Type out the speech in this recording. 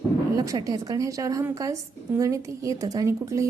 लक्षात ठेवायचं, कारण ह्याच्यावर हमखास गणित येतंच आणि कुठलंही.